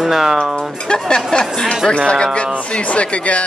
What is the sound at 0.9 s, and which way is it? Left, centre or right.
Speech, centre.